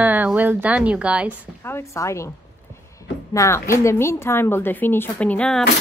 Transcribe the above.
Well done, you guys. How exciting. Now, in the meantime, while they finish opening up,